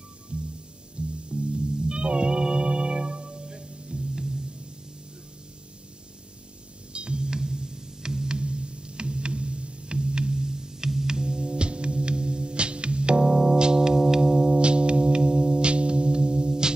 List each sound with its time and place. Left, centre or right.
0.3 s music: right; by 4.3 s centre
6.9 s music: right; by 8.3 s centre
8.3 s music: right
13.2 s keyboard: centre
13.6 s music: right
14.6 s music: right